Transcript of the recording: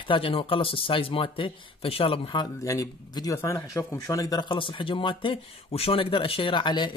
احتاج انه اقلص ال size مالته، فان شاء الله يعني فيديو ثاني راح اشوفكم شلون أقدر اقلص الحجم مالته وشلون أقدر اشيره على.